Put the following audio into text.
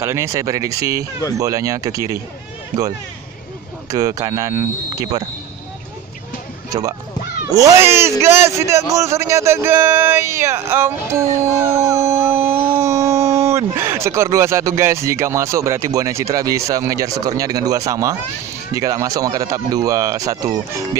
Kalau ini saya prediksi bolanya ke kiri, gol. Ke kanan kiper. Coba. Woi, guys, tidak gol ternyata guys. Ya ampun. Skor 2-1 guys. Jika masuk berarti Buana Citra bisa mengejar skornya dengan 2 sama. Jika tak masuk maka tetap 2-1.